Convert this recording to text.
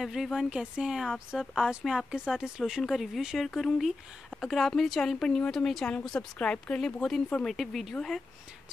Everyone, कैसे हैं आप सब। आज मैं आपके साथ इस लोशन का रिव्यू शेयर करूंगी। अगर आप मेरे चैनल पर न्यू हैं तो मेरे चैनल को सब्सक्राइब कर लें, बहुत ही इन्फॉर्मेटिव वीडियो है।